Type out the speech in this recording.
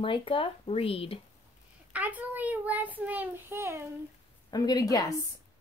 Micah Reed. Actually, let's name him. I'm gonna guess.